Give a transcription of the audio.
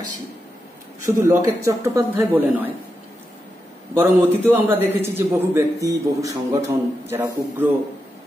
শুধু লকেট চট্টোপাধ্যায় বলে নয়, বরং অতীতেও আমরা দেখেছি যে বহু ব্যক্তি, বহু সংগঠন যারা উগ্র